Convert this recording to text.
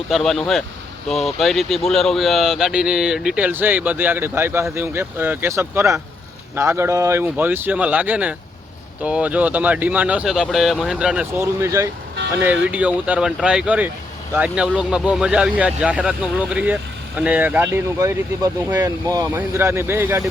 ઉતારવાનું છે. તો કઈ રીતે બોલેરો ગાડીની ડિટેલ છે એ બધી આગળ ભાઈ પાસેથી હું કેસઅપ કરા ને આગળ એવું ભવિષ્યમાં લાગે ને તો જો તમારી ડિમાન્ડ હશે તો આપણે મહેન્દ્રાને શોરૂમે જઈ અને વિડીયો ઉતારવાની ટ્રાય કરી. તો આજના વ્લોગમાં બહુ મજા આવી. આજ જાહેરાતનો વ્લોગ રહીએ અને ગાડીનું કઈ રીતે બધું છે, મહિન્દ્રાની બે ગાડી.